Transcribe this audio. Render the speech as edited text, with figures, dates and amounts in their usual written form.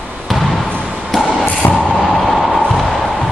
(no speech)